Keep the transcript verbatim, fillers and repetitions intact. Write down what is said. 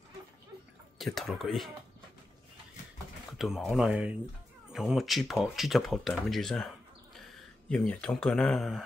Chết thở rồi cái cái tụi máu này nhóm mà chỉ跑chỉ cho跑等mình gì sao? Dùng nhà trong cơ nó.